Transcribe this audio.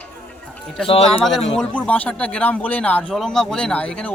এটা শুধু আমাদের মৌলপুর বাঁশহাটা গ্রাম বলে না, আর জলঙ্গা বলে না, এখানে।